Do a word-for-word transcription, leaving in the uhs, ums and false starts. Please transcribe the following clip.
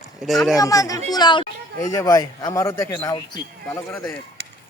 এটা এটা আমি আমাদের ফুল আউট। এই যে ভাই, আমারও দেখেন আউটফিট, ভালো করে দেখেন।